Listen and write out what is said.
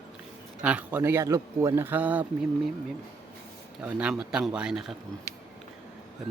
ขออนุญาตรบกวนนะครับ มิม จะเอาน้ำมาตั้งไว้นะครับผม